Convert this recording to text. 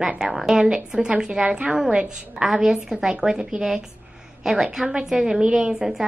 Not that long. And sometimes she's out of town, which obvious because like orthopedics have like conferences and meetings.